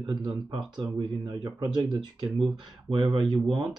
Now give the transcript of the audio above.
undone part within your project that you can move wherever you want.